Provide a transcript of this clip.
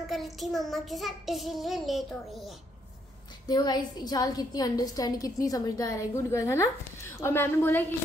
कर रही थी मम्मा के साथ, इसीलिए लेट हो गई है। देखो गाइस, ईशाल कितनी अंडरस्टैंडिंग, कितनी समझदार है, गुड गर्ल है ना। और मैम ने बोला कि।